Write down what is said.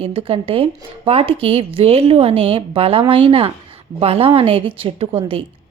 ఎందుకంటే వాటికి వేళ్ళు అనే బలమైన బలం అనేది చెట్టుకుంది.